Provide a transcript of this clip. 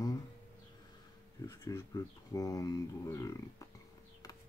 Qu'est-ce que je peux prendre?